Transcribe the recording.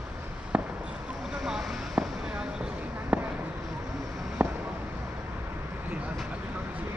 तो उधर मार।